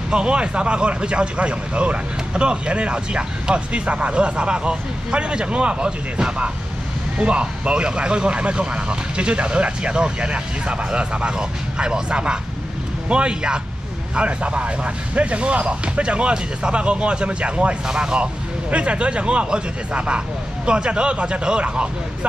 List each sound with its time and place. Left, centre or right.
0.1 s speech: right